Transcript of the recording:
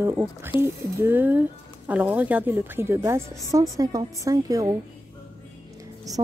Au prix de, alors regardez le prix de base, 155 euros.